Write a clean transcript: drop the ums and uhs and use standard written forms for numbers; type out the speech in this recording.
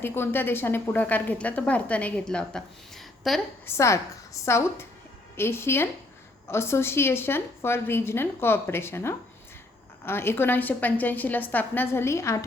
कोणत्या देशाने पुढाकार घेतला? तर भारताने घेतला होता. तर SAARC, South Asian Association for Regional Cooperation. हां, 1985ला स्थापना झाली. 8.